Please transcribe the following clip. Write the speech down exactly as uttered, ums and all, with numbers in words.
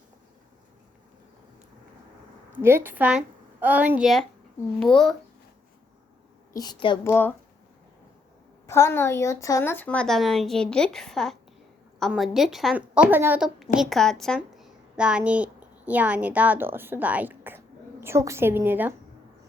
Lütfen önce bu işte bu panoyu tanıtmadan önce lütfen ama lütfen abone olup like atın. Yani, yani daha doğrusu like. Çok sevinirim.